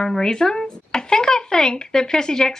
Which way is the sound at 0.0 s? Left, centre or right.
Centre.